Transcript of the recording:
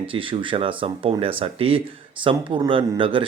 यांची शिवसेना संपवण्यासाठी संपूर्ण नगर.